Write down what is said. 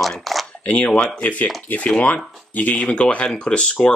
And you know what? If you want, you can even go ahead and put a score.